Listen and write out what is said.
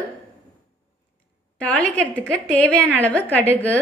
தாளிக்கிறதுக்கு தேவையான அளவு கடுகு.